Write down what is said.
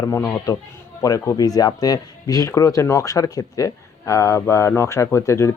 মনে হতো, পরে খুব ইজি। আপনি বিশেষ করে হচ্ছে নকশার ক্ষেত্রে বা নকশার ক্ষেত্রে যদি।